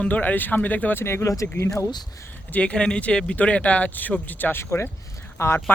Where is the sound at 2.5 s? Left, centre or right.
Left.